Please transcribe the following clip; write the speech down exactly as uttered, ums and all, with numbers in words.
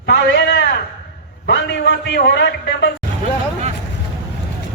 ತಾವೇನ ಬಂದು ಇವತ್ತು ಈ ಹೋರಾಟಕ್ಕೆ ಬೆಂಬಲ.